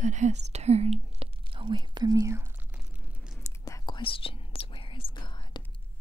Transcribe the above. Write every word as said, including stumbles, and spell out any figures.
That has turned away from you, that questions, where is God?